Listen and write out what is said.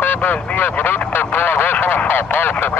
26 direito, Porto Lagoa, chama São Paulo, frequência.